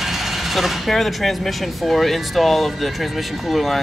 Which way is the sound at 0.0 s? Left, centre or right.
Centre.